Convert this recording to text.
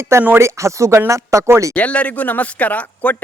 ನೋಡಿ ಹಸುಗಳನ್ನ ತಕೊಳ್ಳಿ. ಎಲ್ಲರಿಗೂ ನಮಸ್ಕಾರ. ಕೋಟೆ.